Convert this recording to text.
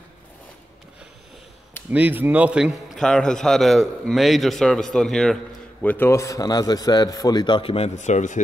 Needs nothing. Car has had a major service done here with us, and as I said, fully documented service history.